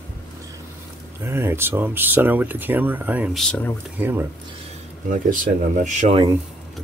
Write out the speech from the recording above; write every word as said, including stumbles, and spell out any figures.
Alright, so I'm center with the camera. I am center with the camera. And like I said, I'm not showing the